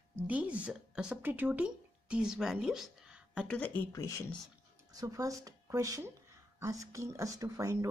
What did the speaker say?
These substituting these values to the equations. So first question asking us to find